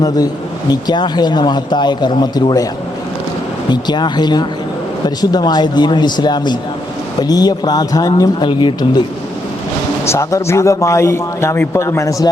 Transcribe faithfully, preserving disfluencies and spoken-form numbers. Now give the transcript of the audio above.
നിക്കാഹ് എന്ന മഹത്തായ കർമ്മത്തിലൂടെയാണ്. നിക്കാഹിന് പരിശുദ്ധമായ ദീനുൽ ഇസ്ലാമിൽ വലിയ പ്രാധാന്യം നൽകിയിട്ടുണ്ട്. സാന്ദർഭികമായി നാം ഇപ്പോൾ അത് മനസ്സിലാ.